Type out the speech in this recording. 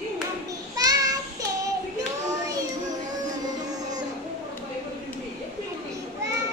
Happy birthday to you.